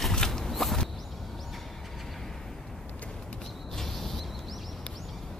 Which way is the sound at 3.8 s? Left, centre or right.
Centre.